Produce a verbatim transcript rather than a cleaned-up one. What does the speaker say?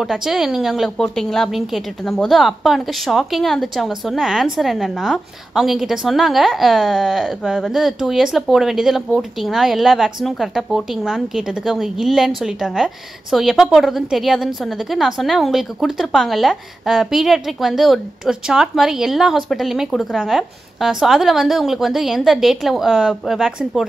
போட்டாச்சு, நீங்கள் உங்களுக்கு போட்டிங்களா அப்படின்னு கேட்டுட்டு இருந்தபோது அப்பா எனக்கு ஷாக்கிங்காக இருந்துச்சு. அவங்க சொன்ன ஆன்சர் என்னென்னா, அவங்க என்கிட்ட சொன்னாங்க, இப்போ வந்து டூ இயர்ஸில் போட வேண்டியது எல்லாம் போட்டுட்டிங்களா, எல்லா வேக்சினும் கரெக்டாக போட்டிங்களான்னு கேட்டதுக்கு அவங்க இல்லைன்னு சொல்லிட்டாங்க. ஸோ எப்போ போடுறதுன்னு தெரியாதுன்னு சொன்னதுக்கு நான் சொன்னேன், உங்களுக்கு கொடுத்துருப்பாங்கல்ல பீடியாட்ரிக் வந்து ஒரு ஒரு சார்ட் மாதிரி எல்லா ஹாஸ்பிட்டல்லையுமே கொடுக்குறாங்க. ஸோ அதில் வந்து உங்களுக்கு வந்து எந்த டேட்டில் வேக்சின் போடுறீங்க.